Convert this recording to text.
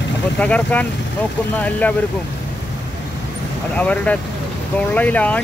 അപ്പോൾ തകർക്കാൻ നോക്കുന്ന എല്ലാവർക്കും അത് അവരുടെ തൊള്ളയിൽ ആണി.